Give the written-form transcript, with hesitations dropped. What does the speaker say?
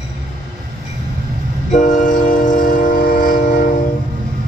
(no speech)